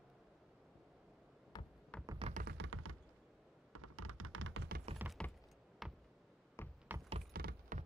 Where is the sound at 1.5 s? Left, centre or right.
Left.